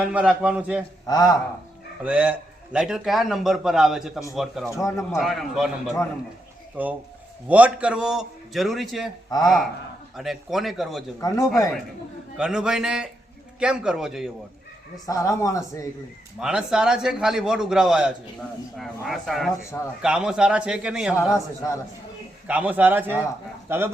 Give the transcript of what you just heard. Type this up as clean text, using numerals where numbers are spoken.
ધ્યાનમાં રાખવાનું છે. હા. હવે લાઇટર કયા નંબર પર આવે છે તમે વોટ કરવા? 6 નંબર. 6 નંબર. 6 નંબર. તો વોટ કરવો જરૂરી છે? હા. અને કોને કરવો જરૂરી? કનુભાઈ. કનુભાઈને કેમ કરવો જોઈએ વોટ? એ સારા માણસ છે એટલે. માણસ સારા છે, ખાલી વોટ ઉઘરાવા આવ્યા છે? માણસ સારા. કામો સારા છે કે નહીં એમના? સારા છે, સારા છે. કામો સારા છે? હા. તમે.